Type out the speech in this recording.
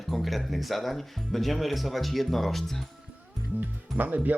Konkretnych zadań będziemy rysować jednorożca. Mamy białą.